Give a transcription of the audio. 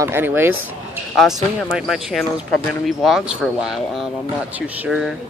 Anyways, so yeah, my channel is probably going to be vlogs for a while. I'm not too sure.